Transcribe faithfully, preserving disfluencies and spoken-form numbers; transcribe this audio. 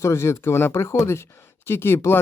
З розетки вона приходить, тільки плата.